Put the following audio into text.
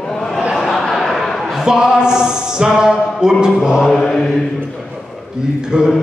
Wasser und Wein, die können